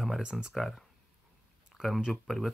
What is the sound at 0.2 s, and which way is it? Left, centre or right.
Speech, centre.